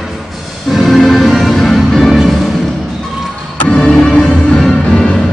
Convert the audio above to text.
(no speech)